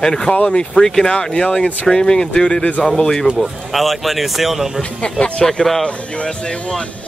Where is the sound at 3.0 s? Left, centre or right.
Left.